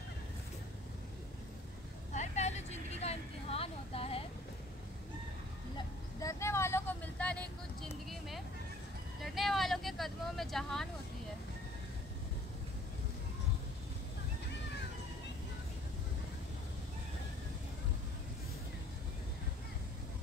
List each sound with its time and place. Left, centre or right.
2.1 s vehicle: left
5.8 s vehicle: centre
9.2 s vehicle: centre